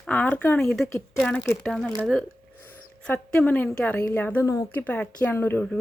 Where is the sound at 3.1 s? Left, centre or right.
Left.